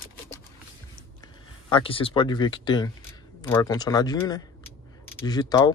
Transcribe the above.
Aqui vocês podem ver que tem um ar-condicionadinho, né? Digital.